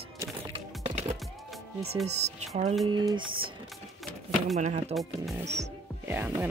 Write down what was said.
This is Charlie's. I think I'm gonna have to open this. Yeah, I'm gonna